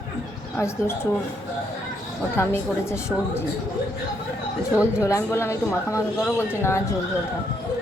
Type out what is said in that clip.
আজ দুষ্টুর ও ঠাম্মি করেছে সবজি ঝোল ঝোল। আমি বললাম একটু মাখা মাখা করো, বলছে না ঝোল ঝোল থাক।